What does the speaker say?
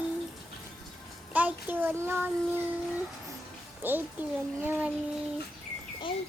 ได้ตัวนอนนี่ ได้ตัวนอนนี่ ได้